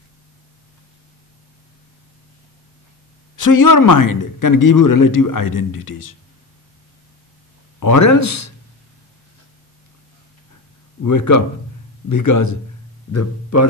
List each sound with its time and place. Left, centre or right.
3.3 s a man's voice: left
7.8 s speech: left
11.0 s speech: left